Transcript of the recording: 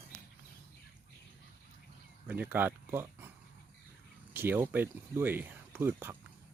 บรรยากาศก็ เขียวไปด้วยพืชผัก